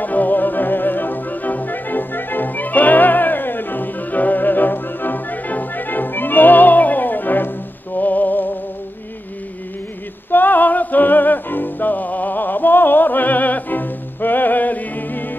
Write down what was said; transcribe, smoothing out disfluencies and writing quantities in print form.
D'amore felice momento, istante d'amore felice.